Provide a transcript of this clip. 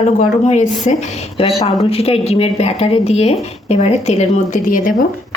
ভালো গরম হয়ে এসছে। এবার পাউরুটিটা ডিমের ব্যাটারে দিয়ে এবারে তেলের মধ্যে দিয়ে দেব।